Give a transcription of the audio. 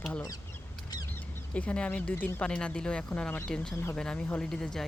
ভালো। এখানে আমি 2 দিন পানি না দিলেও এখন আর আমার টেনশন হবে না। আমি হলিডেতে যাই।